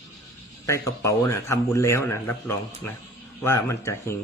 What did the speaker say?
ได้กระเป๋านะทำบุญแล้วนะรับรองนะว่ามันจะเฮง